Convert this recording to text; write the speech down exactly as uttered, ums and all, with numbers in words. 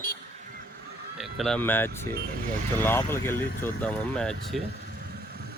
ఇక్కడ మ్యాచ్ కొంచెం లోపలికి వెళ్ళి చూద్దాము మ్యాచ్.